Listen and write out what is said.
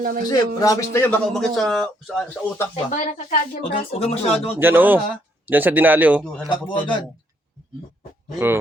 Kasi rabies na yan, baka umakit sa utak ba? Iba nakakaag yung braso. Huwag kang masyado Diyan, oh. Diyan sa Dinali, oh. Takbo agad.